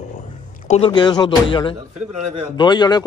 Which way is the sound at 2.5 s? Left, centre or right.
Centre.